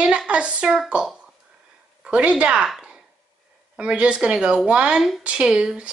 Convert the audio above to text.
In a circle, put a dot, and we're just going to go 1, 2,